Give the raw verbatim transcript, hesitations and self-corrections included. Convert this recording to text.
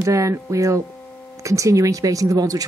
Then we'll continue incubating the ones which